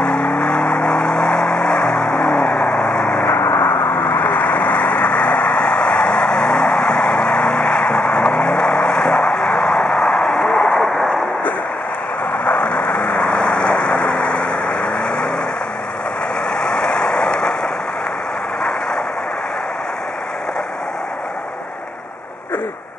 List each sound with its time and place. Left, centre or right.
0.0 s vehicle: left
3.3 s vehicle: left
3.5 s vehicle: left
3.8 s vehicle: left; by 10.8 s centre
12.4 s vehicle: left
16.4 s vehicle: centre